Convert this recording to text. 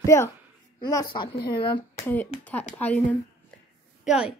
Bill. I'm not slapping him, I'm patting him. Billy.